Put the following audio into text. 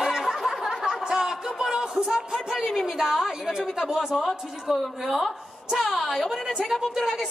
자, 끝번호 9488님입니다. 이거 좀 이따 모아서 주실 거고요. 자, 이번에는 제가 뽑도록 하겠습니다.